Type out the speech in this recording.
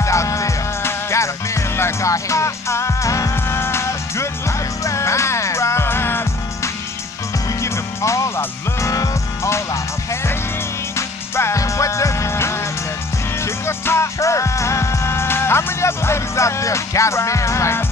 Out there got a man like I had. A good looking, fine mother. We give him all our love, all our passion. And then what does he do? Kick us to the curb. How many other ladies out there got a man like